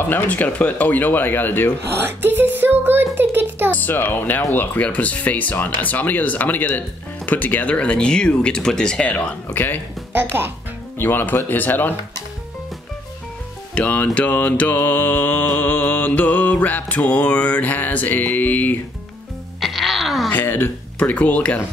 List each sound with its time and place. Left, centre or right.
0.1 s mantra: left
2.0 s speech: right
3.7 s mantra: left
7.2 s speech: left
9.5 s mantra: left
10.3 s speech: right
11.0 s mantra: left
13.7 s mantra: left
19.6 s music: centre
20.2 s speech: left
21.0 s mantra: left